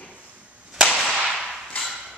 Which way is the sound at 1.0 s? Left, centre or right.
Centre.